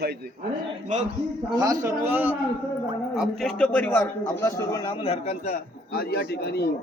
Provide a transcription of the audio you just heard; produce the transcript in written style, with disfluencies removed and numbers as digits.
पाहिजे. मग हा सर्व आपचेष्ट परिवार आपला सर्व नामधारकांचा आज या ठिकाणी.